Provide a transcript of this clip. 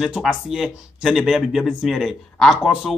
To aseɛ sɛdeɛ ɛbɛyɛ biribiara bɛtumi yɛ dɛ akɔ so.